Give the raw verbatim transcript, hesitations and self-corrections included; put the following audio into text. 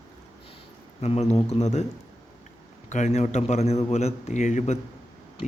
നമ്മൾ നോക്കുന്നത്. കഴിഞ്ഞ വട്ടം പറഞ്ഞതുപോലെ എഴുപത്തി.